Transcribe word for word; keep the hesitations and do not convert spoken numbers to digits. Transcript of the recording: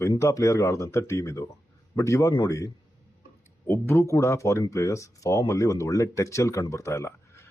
ಇಂಥ ಪ್ಲೇಯರ್ಗಳು ಆಡಿದಂಥ ಟೀಮ್ ಇದು. ಬಟ್ ಇವಾಗ ನೋಡಿ, ಒಬ್ಬರು ಕೂಡ ಫಾರಿನ್ ಪ್ಲೇಯರ್ಸ್ ಫಾರ್ಮಲ್ಲಿ ಒಂದು ಒಳ್ಳೆ ಟಚಲ್ಲಿ ಕಂಡು ಬರ್ತಾ ಇಲ್ಲ.